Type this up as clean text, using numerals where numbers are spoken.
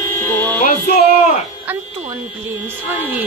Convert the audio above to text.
Позор! Антон, блин, свали.